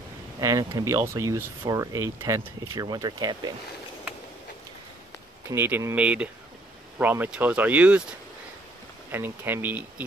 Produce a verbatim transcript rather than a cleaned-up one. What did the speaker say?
And it can be also used for a tent if you're winter camping. Canadian made raw materials are used, and it can be